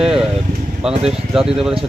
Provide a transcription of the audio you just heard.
Bangladesh Jatiyatabadi.